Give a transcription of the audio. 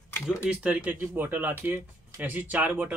जो इस तरीके की बोतल आती है, ऐसी 4 बोतल।